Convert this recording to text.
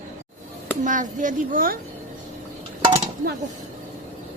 মাছ দিয়ে দিব।